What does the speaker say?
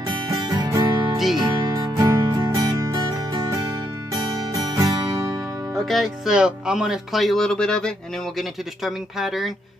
D. Okay, so I'm going to play a little bit of it and then we'll get into the strumming pattern.